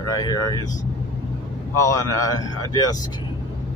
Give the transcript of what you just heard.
Right here, he's hauling a disc.